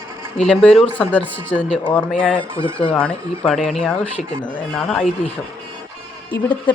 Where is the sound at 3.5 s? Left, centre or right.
Centre.